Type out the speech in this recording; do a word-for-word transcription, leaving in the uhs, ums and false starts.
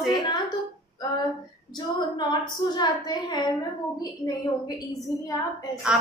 ना तो जो नॉट्स हो जाते हैं हेयर में वो भी नहीं होंगे इजीली। आप ऐसे।